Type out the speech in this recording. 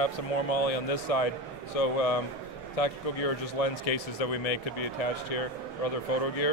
Some more MOLLE on this side. So tactical gear or just lens cases that we make could be attached here, or other photo gear.